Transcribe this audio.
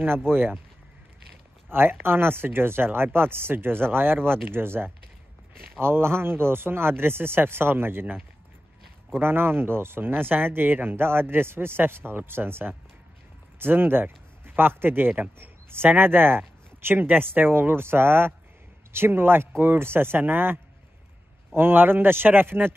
Nə buyam. Ay anası gözəl, ay bacısı gözəl, ay arvadı gözəl. Allaha and olsun, adresi səhv salma yenə. Qurana and olsun. Mən sənə deyirəm də, adresini səhv salıbsan sən. Cındır. Faktı deyirəm. Sənə də kim dəstək olursa, kim like qoyursa sənə, onların da şərəfinə.